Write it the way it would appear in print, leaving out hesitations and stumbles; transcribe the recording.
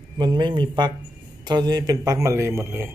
มันไม่มีปลั๊กเท่าที่เป็นปลั๊กมาเลยหมดเลย